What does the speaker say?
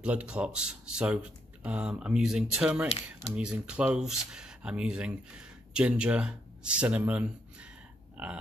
Blood clots. So I'm using turmeric, I'm using cloves, I'm using ginger, cinnamon,